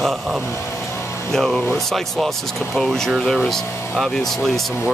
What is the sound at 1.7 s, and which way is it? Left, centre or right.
Speech, centre.